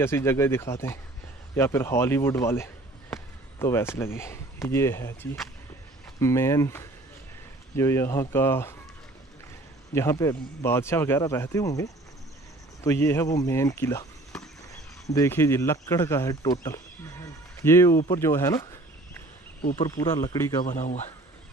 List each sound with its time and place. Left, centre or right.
0.0 s speech: centre
9.9 s speech: centre
18.0 s a sound: centre
19.7 s speech: centre
20.6 s a man's voice: left